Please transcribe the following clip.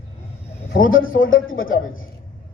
Frozen શોલ્ડરથી બચાવે છે.